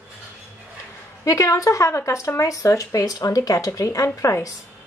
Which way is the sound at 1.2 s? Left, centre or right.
Left.